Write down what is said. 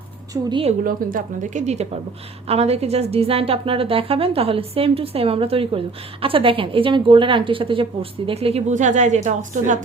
চুড়ি, এগুলো কিন্তু আপনাদেরকে দিতে পারবো। আমাদেরকে জাস্ট ডিজাইনটা আপনারা দেখাবেন, তাহলে same to same আমরা তৈরি করে দেবো। আচ্ছা দেখেন, এই যে আমি গোল্ডের আংটির সাথে যে পরছি, দেখলে কি বোঝা যায় যে এটা অষ্টধাতু?